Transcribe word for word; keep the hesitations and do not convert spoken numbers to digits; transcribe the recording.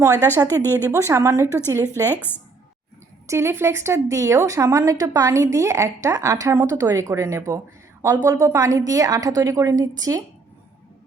ময়দার সাথে দিয়ে দিব সামান্য একটু chilli flakes. Chilli ফ্লেক্সটা দিয়েও সামান্য একটু পানি দিয়ে একটা আঠার মতো তৈরি করে নেব। অল্প অল্প পানি দিয়ে আঠা তৈরি করে নিচ্ছি।